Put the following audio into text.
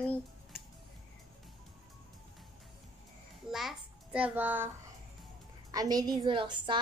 Last of all, I made these little socks.